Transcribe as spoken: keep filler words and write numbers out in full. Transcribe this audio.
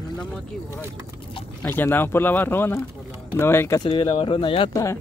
Andamos aquí, borracho. Aquí andamos por la Barrona. No es el caserío de la Barrona, ya está.